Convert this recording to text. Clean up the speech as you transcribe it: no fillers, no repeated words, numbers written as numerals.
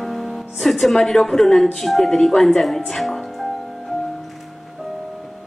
수천 마리로 불어난 쥐떼들이 완장을 차고.